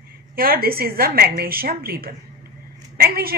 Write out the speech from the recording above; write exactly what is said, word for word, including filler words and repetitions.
Here this is the magnesium ribbon. Magnesium.